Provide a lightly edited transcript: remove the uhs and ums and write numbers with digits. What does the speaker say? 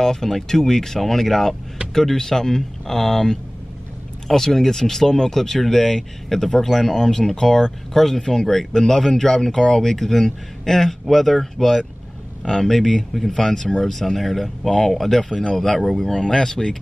Off in like 2 weeks, so I want to get out, go do something. Also gonna get some slow-mo clips here today. Got the Verkline arms on the car. Car's been feeling great. Been loving driving the car all week. It's been, weather, but maybe we can find some roads down there to, well, I definitely know of that road we were on last week.